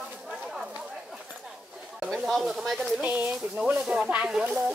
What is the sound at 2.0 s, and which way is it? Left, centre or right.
Speech, centre.